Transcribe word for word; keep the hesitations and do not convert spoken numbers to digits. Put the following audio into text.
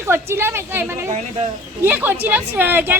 করছিলাম, এ- মানে ইয়ে করছিলাম।